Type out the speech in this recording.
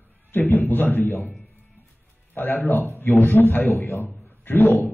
这并不算是赢。大家知道，有输才有赢，只有。